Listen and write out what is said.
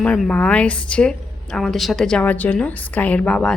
আমার মা এসছে আমাদের সাথে যাওয়ার জন্য, স্কাইয়ের বাবা।